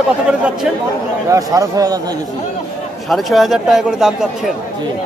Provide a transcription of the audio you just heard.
কত করে যাচ্ছেন? 6,500 চাইতেছি। 6,500 টাকা করে দাম চাচ্ছেন।